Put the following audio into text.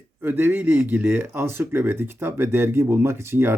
Ödeviyle ilgili ansiklopedi, kitap ve dergi bulmak için yardım.